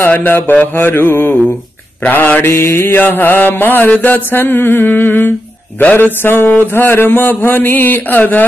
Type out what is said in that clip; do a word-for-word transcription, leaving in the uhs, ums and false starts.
दानवहरू प्राणी यहाँ मार्दछन्, गर्छौ धर्म भनी अधर्म।